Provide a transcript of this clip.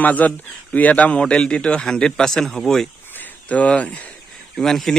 মাজত দুই এটা মৰ্টেলিটিটো 100% হ'বই। তো ইমানখিনি।